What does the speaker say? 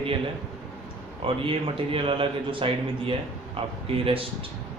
है और ये मटेरियल अलग है जो साइड में दिया है आपके रेस्ट।